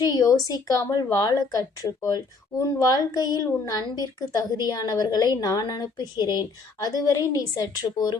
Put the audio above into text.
யோசிக்காமல் வாழ கற்றுக்கொள். உன் வாழ்க்கையில் உன் அன்பிற்கு தகுதியானவர்களை நான் அனுப்புகிறேன். அதுவரை நீ சற்று பொறுமை.